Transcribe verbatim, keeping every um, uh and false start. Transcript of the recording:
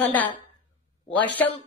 河南，我生。